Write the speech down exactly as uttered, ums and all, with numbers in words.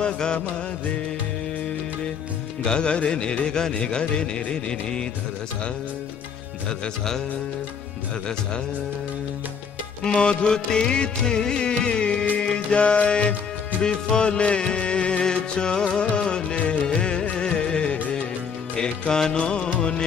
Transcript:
গ ম রে রে গ গ রে নি রে গ নি গ রে নি রে নি নি ধ ধ সা ধ ধ সা ধ ধ সা। মধুতিথি যায় বিফলে চলে এ কাননে।